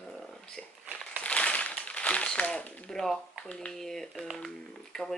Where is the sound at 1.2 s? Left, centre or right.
Left.